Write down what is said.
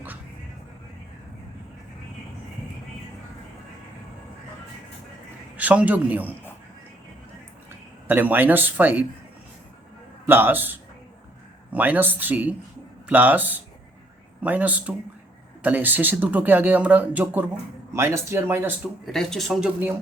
সংযোগ নিয়ম। তাহলে -5 plus -3 plus -2। তাহলে শেষে দুটোকে আগে আমরা যোগ করব, -3 আর -2, এটাই হচ্ছে সংযোগ নিয়ম।